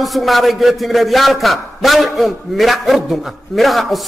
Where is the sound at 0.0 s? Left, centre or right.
Centre.